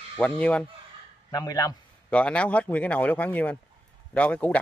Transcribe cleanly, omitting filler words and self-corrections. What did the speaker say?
Hoành nhiêu anh? 55. Rồi anh áo hết nguyên cái nồi đó khoảng nhiêu anh? Đo cái củ đặt.